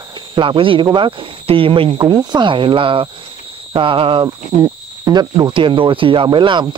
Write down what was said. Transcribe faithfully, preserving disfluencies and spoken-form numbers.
Làm cái gì đấy cô bác thì mình cũng phải là à, nhận đủ tiền rồi thì à, mới làm.